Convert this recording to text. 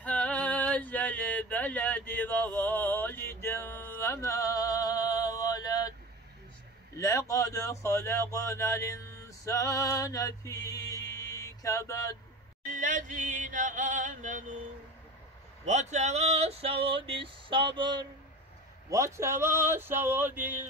هذا البلد ووالد وما ولد. لقد خلقنا الإنسان في كبد. الذين آمنوا وتواصوا بالصبر وتواصوا.